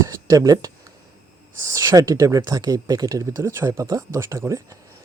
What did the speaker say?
Tablet, 60টি tablet থাকে এই প্যাকেটের ভিতরে, 6 পাতা 10টা করে।